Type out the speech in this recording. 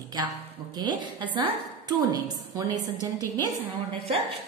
Okay, as a two names. One is a genetic names and one is a